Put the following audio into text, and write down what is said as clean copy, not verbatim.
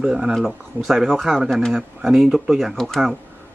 เรื่องอนาล็อกผมใส่ไปคร่าวๆแล้วกันนะครับ อันนี้ยกตัวอย่างคร่าวๆ